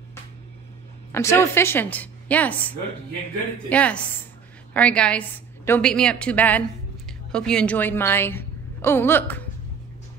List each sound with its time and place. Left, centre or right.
1.1 s a woman's voice: centre